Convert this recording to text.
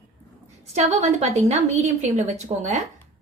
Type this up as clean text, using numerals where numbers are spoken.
ஸ்டவ்வை வந்து பார்த்தீங்கன்னா மீடியம் ஃப்ளேமில் வச்சுக்கோங்க.